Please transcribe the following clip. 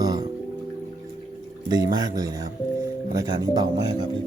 ดีมากเลยนะครับ รายการนี้เบามากครับพี่